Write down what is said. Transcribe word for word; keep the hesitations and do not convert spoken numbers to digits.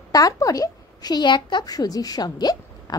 তারপরে সেই এক কাপ সুজির সঙ্গে।